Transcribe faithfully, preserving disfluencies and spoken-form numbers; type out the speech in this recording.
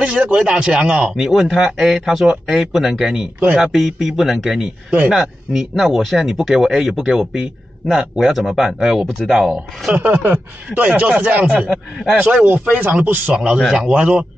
你是在鬼打墙哦。你问他 A，他说 A 不能给你；对问他 B，B 不能给你。对那你那我现在你不给我 A，也不给我 B，那我要怎么办？哎，我不知道哦。对，就是这样子。哎所以我非常的不爽，老实讲，我还说。